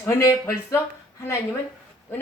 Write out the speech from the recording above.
전에 벌써 하나님은.